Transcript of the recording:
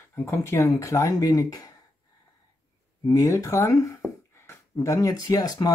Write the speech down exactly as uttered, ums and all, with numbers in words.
Dann kommt hier ein klein wenig Mehl dran. Und dann jetzt hier erstmal.